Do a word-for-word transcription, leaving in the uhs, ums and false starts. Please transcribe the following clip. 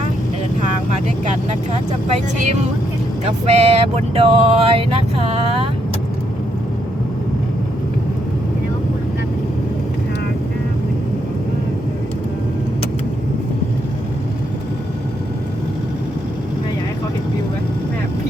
เดินทางมาด้วยกันนะคะ จะไปชิมกาแฟบนดอยนะคะ แสดงว่าคุณลังกาเป็น ทางหน้าเป็นหัวมากเลยค่ะ แม่อยากให้เขาเห็นวิวไหมแม่พี่